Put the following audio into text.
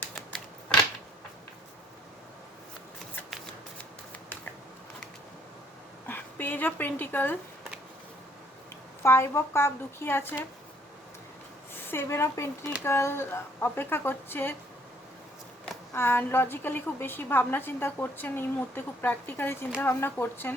Page of Pentacle, Five of Cup দুঃখী আছে, seven of pentacle অপেক্ষা করছে, অ্যান্ড লজিক্যালি খুব বেশি ভাবনা চিন্তা করছেন এই মুহূর্তে, খুব প্র্যাকটিক্যালি চিন্তা ভাবনা করছেন।